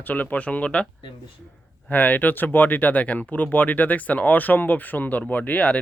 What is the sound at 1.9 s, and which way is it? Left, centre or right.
Speech, left.